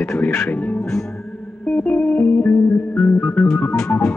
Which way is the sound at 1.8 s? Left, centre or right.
Left.